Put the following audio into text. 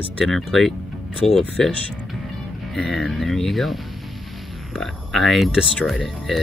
Dinner plate full of fish, and there you go. But I destroyed it.